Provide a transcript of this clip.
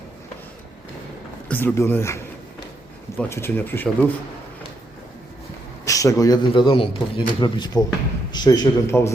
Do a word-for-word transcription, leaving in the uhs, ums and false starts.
Zrobione dwa ćwiczenia przysiadów. Z czego jeden, wiadomo, powinienem robić po sześć siedem pauzy.